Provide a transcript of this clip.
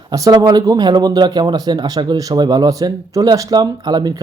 আসসালামু আলাইকুম, হ্যালো বন্ধুরা, কেমন আছেন? আশা করি সবাই ভালো আছেন। চলে আসলাম আলামিন।